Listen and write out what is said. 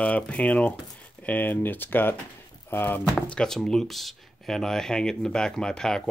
panel, and it's got some loops, and I hang it in the back of my pack.